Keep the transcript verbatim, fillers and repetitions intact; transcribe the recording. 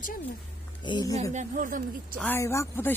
Mi? Eğilirim. Ben orada mı gideceğim? Ay bak bu da.